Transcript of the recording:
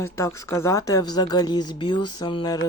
Так сказати, я взагалі з біосом не.